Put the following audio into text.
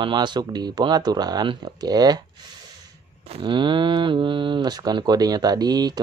Masuk di pengaturan. Oke. Masukkan kodenya tadi.